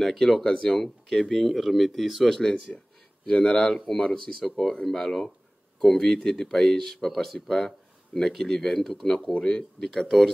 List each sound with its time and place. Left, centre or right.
0.0 s speech: centre
0.4 s speech: centre
1.3 s speech: centre
2.2 s speech: centre
4.4 s speech: centre